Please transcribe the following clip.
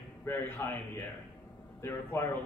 very high in the air. They require a